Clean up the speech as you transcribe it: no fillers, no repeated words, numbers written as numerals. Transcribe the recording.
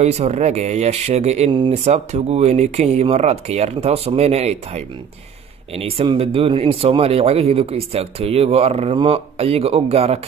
Yuusuf Raage ayaa sheegay in sababta ugu weyn ee Kenya iyo Imaaraadka iyo arrintan u sameynaya inay tahay inaysan badoonin in Soomaaliya cagaheeda ku istaagto, iyagoo arrimo iyaga u gaara.